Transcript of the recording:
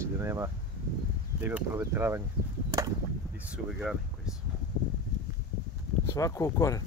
Da ima provetravanje i suve grane koje su. Svako u koren.